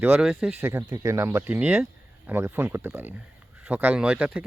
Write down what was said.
দেওয়া রয়েছে, সেখান থেকে নাম্বারটি নিয়ে আমাকে ফোন করতে পারেন। সকাল 9টা থেকে।